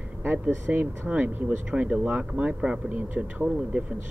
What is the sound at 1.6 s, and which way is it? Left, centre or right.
Speech, centre.